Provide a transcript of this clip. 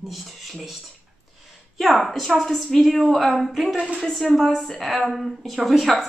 Nicht schlecht. Ja, ich hoffe, das Video bringt euch ein bisschen was. Ich hoffe, ich habe es